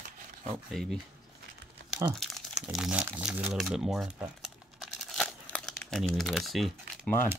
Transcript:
Oh, maybe. Huh. Maybe not. Maybe a little bit more, I thought. Anyways, let's see. Come on.